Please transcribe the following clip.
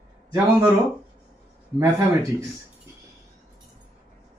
যেমন ধরো ম্যাথামেটিক্স।